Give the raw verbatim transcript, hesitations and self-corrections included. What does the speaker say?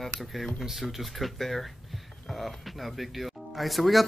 That's okay, we can still just cook there. Uh, not a big deal. All right, so we got